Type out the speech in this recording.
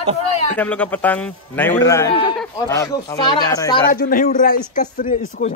हम लोग का पतंग नहीं उड़ रहा है और सारा जो नहीं उड़ रहा है इसका श्रेय इसको।